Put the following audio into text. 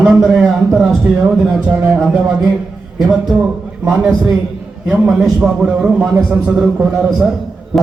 11ನೇ ಅಂತಾರಾಷ್ಟ್ರೀಯ ಯೋಗ ದಿನಾಚರಣೆ ಅಂಗವಾಗಿ ಇವತ್ತು ಮಾನ್ಯ ಶ್ರೀ ಎಂ ಮಲ್ಲೇಶ್ ಬಾಬುರವರು, ಮಾನ್ಯ ಸಂಸದರು ಕೋಲಾರ ಸರ್.